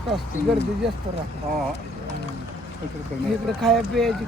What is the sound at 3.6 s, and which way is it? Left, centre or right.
Speech, centre.